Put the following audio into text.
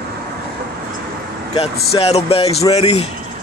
Got the saddlebags ready.